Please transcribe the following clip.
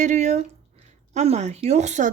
Veriyor. Ama yoksa.